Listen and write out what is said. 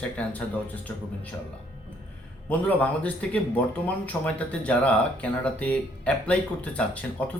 একটা অ্যান্সার দেওয়ার চেষ্টা করব ইনশাআল্লাহ। বন্ধুরা, বাংলাদেশ থেকে বর্তমান সময়টাতে যারা কানাডাতে অ্যাপ্লাই করতে চাচ্ছেন অথচ